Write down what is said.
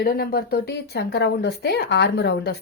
7వ నెంబర్ తోటి చంక రౌండ్ వస్తే ఆర్మ్ రౌండ్ వస్తుంది.